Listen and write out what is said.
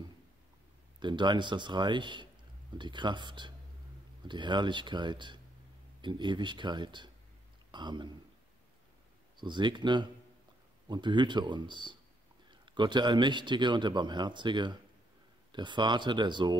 Denn dein ist das Reich und die Kraft und die Herrlichkeit in Ewigkeit. Amen. So segne und behüte uns Gott der Allmächtige und der Barmherzige, der Vater, der Sohn.